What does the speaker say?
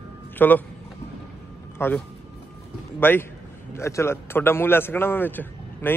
چلو آ جاؤ بائی۔ چلو، تہاڈا منہ لے سکنا میں وچ؟ نہیں۔